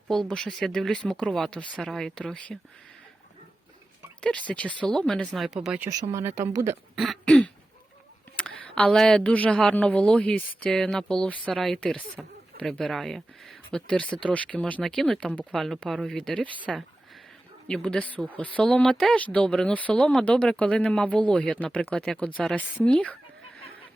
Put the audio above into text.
Пол, бо щось я дивлюсь, мокрувато в сараї трохи. Тирси чи соломи, не знаю, побачу, що в мене там буде. Але дуже гарно вологість на полу в сараї тирса прибирає. От тирси трошки можна кинути, там буквально пару відер, і все. І буде сухо. Солома теж добре, ну солома добре, коли нема вологи. От, наприклад, як от зараз сніг.